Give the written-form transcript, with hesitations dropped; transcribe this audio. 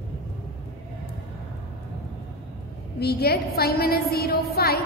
We get 5 minus 0 5.